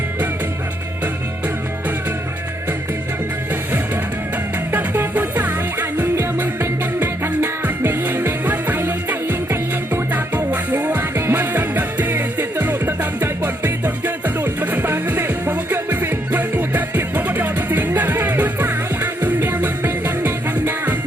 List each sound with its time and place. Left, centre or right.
4.7 s music: right